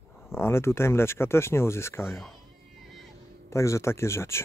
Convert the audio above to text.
Ale tutaj mleczka też nie uzyskają. Także takie rzeczy.